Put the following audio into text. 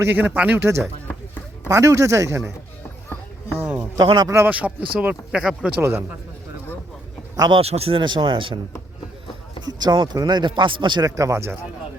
এখানে পানি উঠে যায়? পানি উঠে যায় এখানে। ও, তখন আপনারা আবার সব কিছু আবার প্যাক আপ করে চলে যান, আবার সব সিজনের সময় আসেন। কি চমৎকার না? এটা 5 মাসের একটা বাজার।